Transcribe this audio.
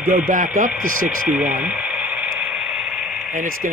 Go back up to 61, and it's going